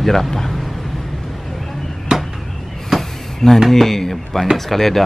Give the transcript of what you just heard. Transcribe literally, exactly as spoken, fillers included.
Jerapah. Nah, ini banyak sekali ada.